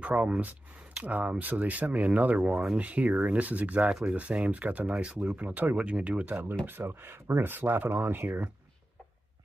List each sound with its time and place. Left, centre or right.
0.0 s speech: right
6.2 s speech: right